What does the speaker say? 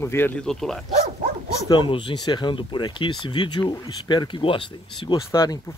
Ver ali do outro lado. Estamos encerrando por aqui esse vídeo, espero que gostem. Se gostarem, por